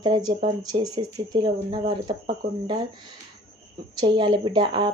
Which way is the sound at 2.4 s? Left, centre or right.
Right.